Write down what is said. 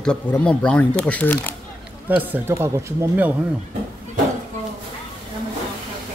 La pura mo brownie to ko shi ta se to ka ko chi mo miao ha.